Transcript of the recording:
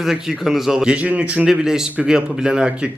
Dakikanızı alın. Gecenin üçünde bile espri yapabilen erkek.